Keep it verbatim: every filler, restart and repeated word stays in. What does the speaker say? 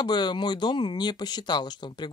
Бы мой дом не посчитала, что он пригоден.